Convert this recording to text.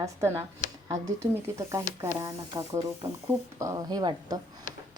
असतं ना, अगदी तुम्ही तिथं काही करा नका करू, पण खूप हे वाटतं.